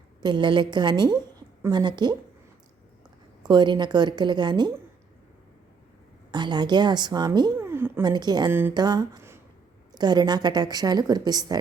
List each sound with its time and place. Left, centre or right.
0.2 s a woman's voice: centre
3.4 s a woman's voice: centre
6.3 s a woman's voice: centre